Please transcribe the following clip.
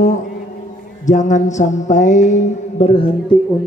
Jangan sampai berhenti.